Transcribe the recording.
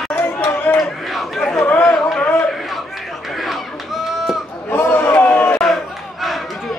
We do.